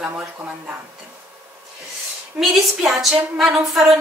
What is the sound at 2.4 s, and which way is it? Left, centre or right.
A woman's voice, centre.